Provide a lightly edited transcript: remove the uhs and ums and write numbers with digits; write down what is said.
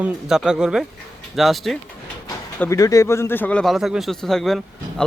যাত্রা করবে জাহাজটি। তো ভিডিওটি এই পর্যন্তই, সকলে ভালো থাকবেন, সুস্থ থাকবেন।